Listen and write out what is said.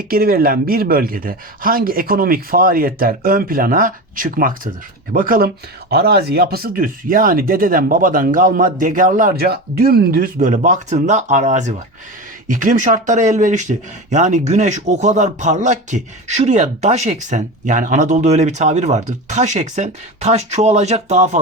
Verilen bir bölgede hangi ekonomik faaliyetler ön plana çıkmaktadır? Bakalım, arazi yapısı düz. Yani dededen babadan kalma dekarlarca dümdüz böyle baktığında arazi var. İklim şartları elverişli. Yani güneş o kadar parlak ki şuraya taş eksen, yani Anadolu'da öyle bir tabir vardır. Taş eksen taş çoğalacak daha fazla.